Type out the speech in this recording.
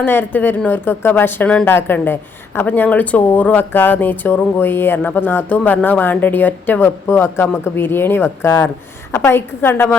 നേരത്തെ വരുന്നവർക്കൊക്കെ ഭക്ഷണം ഉണ്ടാക്കണ്ടേ. അപ്പം ഞങ്ങൾ ചോറ് വെക്കാം, നെയ്ച്ചോറും കോഴി പറഞ്ഞു. അപ്പം നാത്തൂൻ പറഞ്ഞാൽ വേണ്ടടി, ഒറ്റ വെപ്പ് വെക്കാം, നമുക്ക് ബിരിയാണി വെക്കാറ്. അപ്പം അതിക്ക് കണ്ട.